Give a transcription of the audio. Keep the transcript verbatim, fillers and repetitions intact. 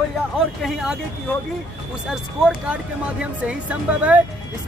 या और कहीं आगे की होगी, उस स्कोर कार्ड के माध्यम से ही संभव है। इस।